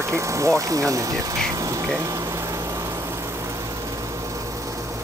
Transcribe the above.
Walking on the ditch, okay?